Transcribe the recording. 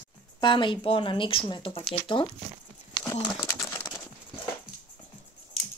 Πάμε λοιπόν να ανοίξουμε το πακέτο.